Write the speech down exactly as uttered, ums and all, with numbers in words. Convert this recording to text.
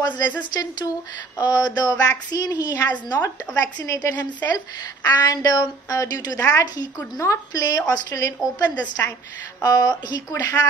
Was resistant to uh, the vaccine. He has not vaccinated himself, and um, uh, due to that he could not play Australian Open this time. Uh, he could have.